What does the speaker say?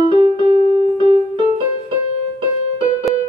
(no speech)